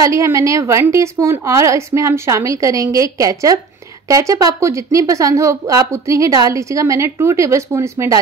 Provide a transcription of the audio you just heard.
डाली है मैंने 1 टीस्पून और इसमें हम शामिल करेंगे केचप। केचप आपको जितनी पसंद हो आप उतनी ही डाल लीजिएगा। मैंने 2 टेबलस्पून इसमें डाली।